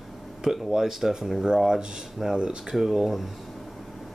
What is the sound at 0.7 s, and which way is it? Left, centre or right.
Speech, centre.